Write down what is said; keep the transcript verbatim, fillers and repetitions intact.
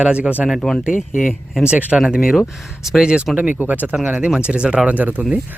Biologicals అనేటువంటి ఈ MC extra అనేది మీరు స్ప్రే చేసుకుంటే మీకు ఖచ్చితంగా అనేది మంచి రిజల్ట్ రావడం జరుగుతుంది.